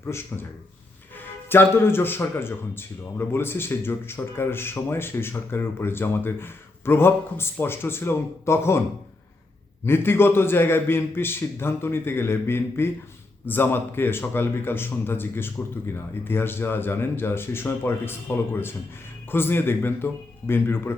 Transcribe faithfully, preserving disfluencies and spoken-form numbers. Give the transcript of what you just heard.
প্রশ্ন জাগে। চারদলীয় জোট সরকার যখন ছিল, আমরা বলেছি সেই জোট সরকারের সময় সেই সরকারের উপরে জামাতের প্রভাব খুব স্পষ্ট ছিল এবং তখন নীতিগত জায়গায় বিএনপির সিদ্ধান্ত নিতে গেলে বিএনপি জামাতকে সকাল বিকাল সন্ধ্যা জিজ্ঞেস করতো কিনা, ইতিহাস যারা জানেন, যারা সেই সময় পলিটিক্স ফলো করেছেন, খোঁজ নিয়ে দেখবেন তো বিএনপির উপরে।